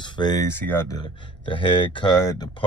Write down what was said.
Face. He got the haircut, the